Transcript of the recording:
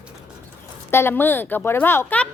แต่ละมื้อก็บ่ได้เว้ากับ